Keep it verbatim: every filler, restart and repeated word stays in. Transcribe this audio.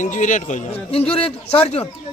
Injury rate কয়জন? Injury চারজন।